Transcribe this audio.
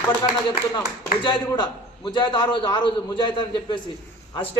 ఇప్పటికన్నా చెప్తున్నాం, ముజాహిద్ కూడా, ముజాహిద్ ఆ రోజు ముజాహిద్ అని చెప్పేసి.